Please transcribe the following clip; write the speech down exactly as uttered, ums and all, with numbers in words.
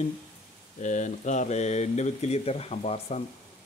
Qaar nabadgelyo darro xambaarsan.